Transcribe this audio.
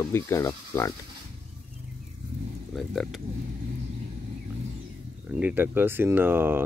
Big kind of plant like that, and it occurs in